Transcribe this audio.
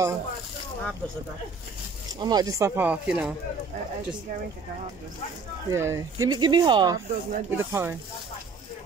Half dozen that. I might just have half, you know. I just think I take a half dozen. Yeah. Give me half with the pie.